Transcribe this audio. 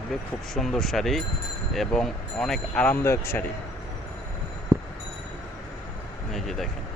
খুব সুন্দর শাড়ি এবং অনেক আরামদায়ক শাড়ি। এই যে দেখেন।